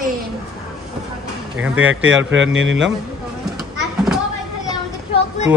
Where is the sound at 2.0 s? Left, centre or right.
Right.